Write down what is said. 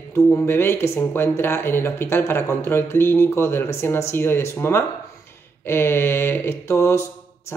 Tuvo un bebé y que se encuentra en el hospital para control clínico del recién nacido y de su mamá. Todos.